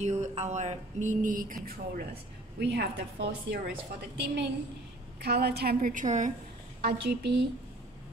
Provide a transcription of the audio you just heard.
You our mini controllers. We have the 4 series for the dimming, color temperature, RGB.